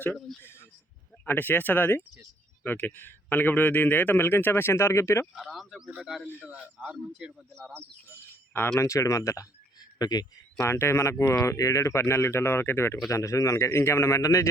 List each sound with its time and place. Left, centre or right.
0.4 s a sound: left
1.3 s a man's voice: left
5.3 s speech: centre
6.2 s a man's voice: left
6.7 s a man's voice: centre
8.8 s a man's voice: left
10.0 s speech: left
10.6 s speech: left
13.1 s a man's voice: left